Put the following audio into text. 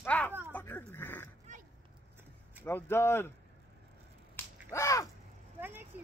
Ah, fucker. I'm done. Ah! Right next to you.